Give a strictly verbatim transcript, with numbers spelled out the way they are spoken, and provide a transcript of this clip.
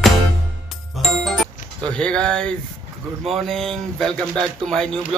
तो hey guys, good morning, welcome back to my new blog.